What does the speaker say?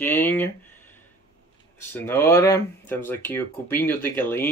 Cenoura, temos aqui o cubinho de galinha.